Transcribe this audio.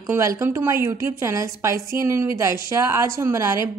Welcome to my YouTube channel spicy onion with Ayesha. आज हम बना रहे हैं।